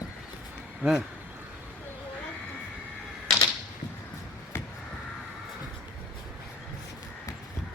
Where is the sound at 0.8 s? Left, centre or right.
Right.